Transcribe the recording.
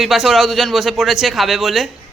দুই পাশে ওরাও দুজন বসে পড়েছে খাবে বলে।